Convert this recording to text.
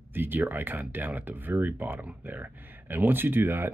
the gear icon down at the very bottom there. And once you do that,